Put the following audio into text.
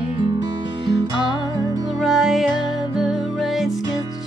Armour I ever.